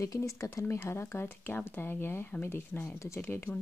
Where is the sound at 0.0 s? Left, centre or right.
Left.